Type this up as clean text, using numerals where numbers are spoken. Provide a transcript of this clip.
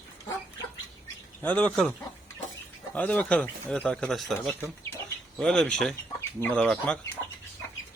Hadi bakalım. Hadi bakalım. Evet arkadaşlar, bakın. Böyle bir şey. Bunlara bakmak.